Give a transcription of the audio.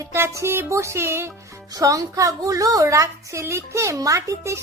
কাছে বসে সংখ্যাগুলো রাখছে লিখে মাটিতে।